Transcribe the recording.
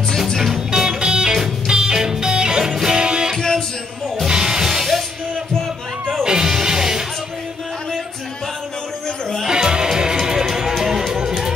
To do. When the mailman comes in the morning, there's another part my door. I bring my mail to the bottom of the river. I don't.